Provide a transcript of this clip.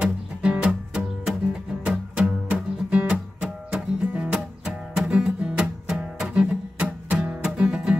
(no speech)